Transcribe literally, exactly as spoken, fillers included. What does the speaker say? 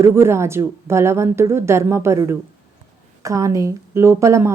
రాజు బలవంతుడు, ధర్మపరుడు. కానీ లోపల.